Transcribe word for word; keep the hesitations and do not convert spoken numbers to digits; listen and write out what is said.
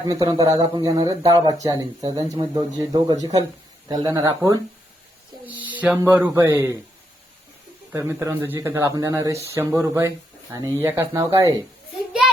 मित्रांनो, तर आज आपण घेणार आहे डाळ भात चॅलेंज. तर त्यांच्यामध्ये दो जे दोघं जिखल त्याला देणार आपण शंभर रुपये. तर मित्रांनो, जिखल त्याला आपण देणार आहे शंभर रुपये. आणि एकाच नाव काय आहे?